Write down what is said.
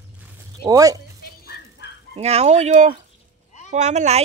โอ้ย เหงาอยู่ เพราะว่ามันหลาย